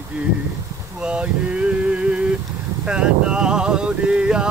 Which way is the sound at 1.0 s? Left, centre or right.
Centre.